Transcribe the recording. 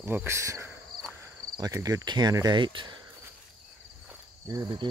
Looks like a good candidate.